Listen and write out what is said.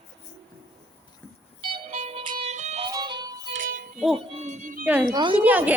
오! 야, 희미하게.